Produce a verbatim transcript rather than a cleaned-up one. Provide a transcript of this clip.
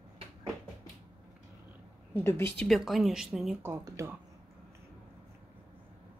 Да без тебя, конечно, никак, да.